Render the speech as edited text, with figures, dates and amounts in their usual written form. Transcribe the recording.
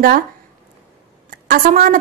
అసమాన.